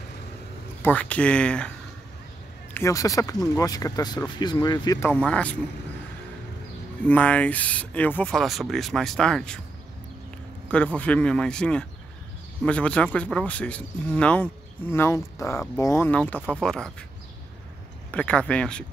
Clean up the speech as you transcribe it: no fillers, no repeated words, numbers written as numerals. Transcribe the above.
Porque você sabe que eu não gosto de catastrofismo, eu evito ao máximo. Mas eu vou falar sobre isso mais tarde. Agora eu vou ver minha mãezinha. Mas eu vou dizer uma coisa pra vocês. Não tá bom, não tá favorável. Precavenham-se.